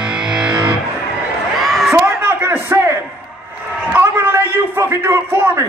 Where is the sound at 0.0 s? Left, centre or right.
Centre.